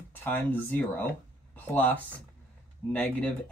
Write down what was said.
times 0 plus negative